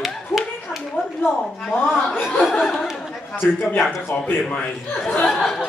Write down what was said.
พูดได้คำเดียวว่าหล่อมาก ถึงกับอยากจะขอเปลี่ยนไมค์